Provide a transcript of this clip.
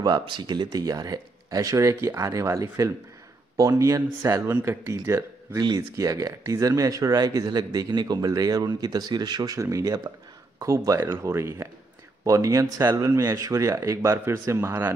वापसी के लिए तैयार है। ऐश्वर्या की आने वाली फिल्म पोन्नियन सेल्वन का टीजर रिलीज किया गया। टीजर में ऐश्वर्या राय की झलक देखने को मिल रही है और उनकी तस्वीरें सोशल मीडिया पर खूब वायरल हो रही है। पोन्नियन सेल्वन में ऐश्वर्या एक बार फिर से महारानी।